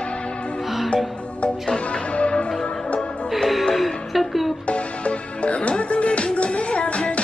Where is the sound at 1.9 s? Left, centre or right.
Left.